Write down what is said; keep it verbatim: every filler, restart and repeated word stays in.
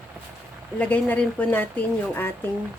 Ilagay na rin po natin yung ating